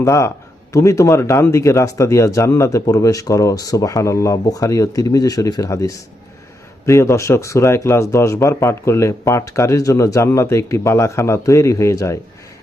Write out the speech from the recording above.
বান্দা, তুমি তোমার ডান দিকে রাস্তা দিয়া জান্নাতে প্রবেশ করো। সুবহানাল্লাহ। বুখারী ও তিরমিজি শরীফের হাদিস। প্রিয় দর্শক, সূরা ইখলাস 10 বার পাঠ করলে পাঠকারীর জন্য জান্নাতে একটি বালাখানা তৈরি হয়ে যায়।